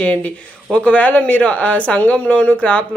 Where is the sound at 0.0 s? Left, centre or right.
Left.